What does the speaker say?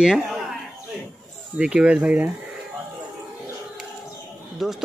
हैं। देखिए वैस भाई हैं। दोस्तों।